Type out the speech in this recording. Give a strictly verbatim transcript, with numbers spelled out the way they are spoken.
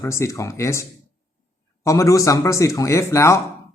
ประสิทธิ์ของ h พอมาดูสัมประสิทธิ์ของ f แล้ว